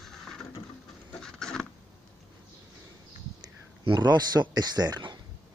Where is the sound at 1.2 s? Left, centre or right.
Centre.